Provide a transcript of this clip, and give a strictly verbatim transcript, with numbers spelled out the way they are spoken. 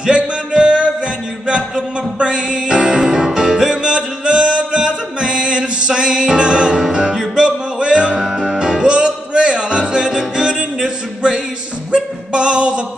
Shake my nerves and you rattle my brain. Too much love drives a man insane. You broke my will, what a thrill. I said the goodness of grace with balls of